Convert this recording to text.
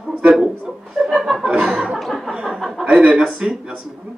C'était beau, ça. Hey, ben, merci. Merci beaucoup.